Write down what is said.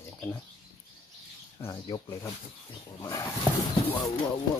กันนะ ยกเลยครับยกออกมา ว้าวว้าวว้า